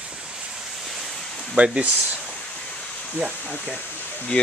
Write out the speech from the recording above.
By this Yeah, okay. gear.